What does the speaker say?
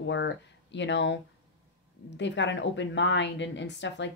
Or, you know, they've got an open mind and stuff like